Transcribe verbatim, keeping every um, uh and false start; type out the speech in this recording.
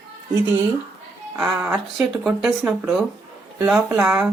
ఇది ఆ అరటి చెట్టు కొట్టేసినప్పుడు లోపల.